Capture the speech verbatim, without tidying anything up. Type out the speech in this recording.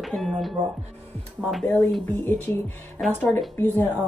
Depending on the bra. My belly be itchy, and I started using um.